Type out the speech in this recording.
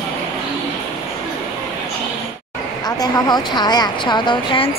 我哋好好彩啊，坐到張。